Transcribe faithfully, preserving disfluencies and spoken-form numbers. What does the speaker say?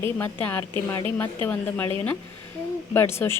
ಮತ್ತೆ ಆರತಿ ಮಾಡಿ ಮತ್ತೆ ಒಂದು ಮಳಿನ ಬಡಿಸೋ.